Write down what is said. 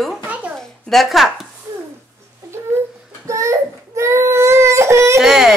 The cup. Good.